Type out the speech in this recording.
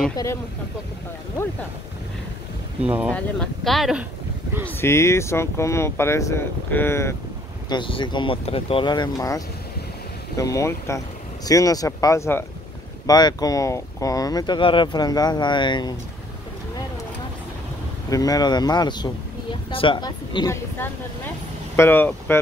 No queremos tampoco pagar multa. No. Sale más caro. Sí, son como, parece que, no sé si como $3 más de multa. Si uno se pasa, vaya, como a mí me toca refrendarla en 1 de marzo. 1 de marzo. Y ya estamos casi finalizando el mes. Pero.